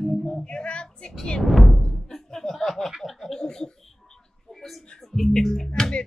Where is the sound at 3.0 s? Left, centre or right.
Centre.